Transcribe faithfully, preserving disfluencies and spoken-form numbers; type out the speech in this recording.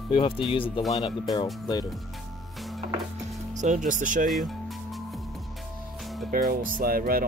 We will have to use it to line up the barrel later. So just to show you, the barrel will slide right